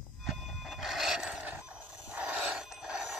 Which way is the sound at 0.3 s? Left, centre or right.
Centre.